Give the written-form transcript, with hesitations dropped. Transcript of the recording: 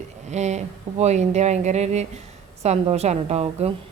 പോയിന്റെ ഭയങ്കര ഒരു സന്തോഷമാണ് കേട്ടോ അവൾക്ക്.